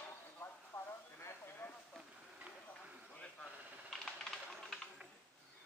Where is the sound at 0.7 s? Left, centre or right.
Left.